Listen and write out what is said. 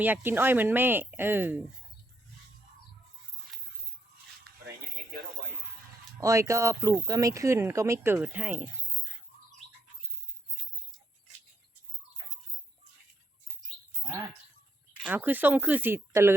อยากกินอ้อยเหมือนแม่ เออ อ้อยก็ปลูกก็ไม่ขึ้นก็ไม่เกิดให้ เอาคือส่งคือสิตะเลิ